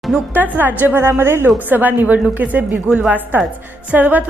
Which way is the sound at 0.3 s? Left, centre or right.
Right.